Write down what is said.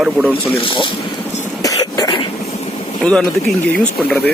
மாறுபடும்னு சொல்லியிருக்கோம். உதாரணத்துக்கு இங்கே யூஸ் பண்ணுறது.